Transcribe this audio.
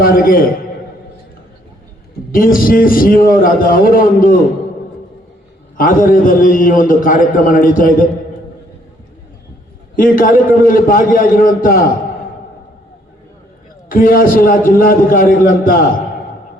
ಬಾರಿಗೆ DCC ಅವರ ಒಂದು ಆಧಾರದಲ್ಲಿ ಈ ಒಂದು ಕಾರ್ಯಕ್ರಮ ನಡೀತಾ ಇದೆ. ಈ ಕಾರ್ಯಕ್ರಮದಲ್ಲಿ ಭಾಗಿಯಾಗಿರುವಂತ ಕ್ರಿಯಾಶೀಲ ಜಿಲ್ಲಾಧಿಕಾರಿಗಳಂತ.